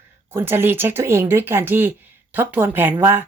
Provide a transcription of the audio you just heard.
คุณจะ recheck ตัวเองด้วยการที่ทบทวนแผนว่า